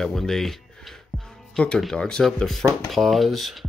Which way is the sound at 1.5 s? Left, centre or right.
Centre.